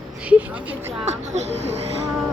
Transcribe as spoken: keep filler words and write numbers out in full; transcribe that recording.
Ujambo.